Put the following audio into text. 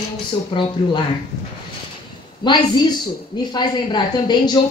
O seu próprio lar. Mas isso me faz lembrar também de